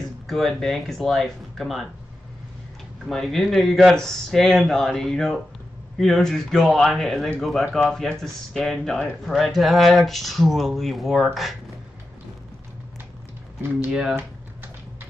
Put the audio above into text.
Good, bank is life. Come on. Come on, if you didn't know, you gotta stand on it. You don't just go on it and then go back off. You have to stand on it for it to actually work. Yeah.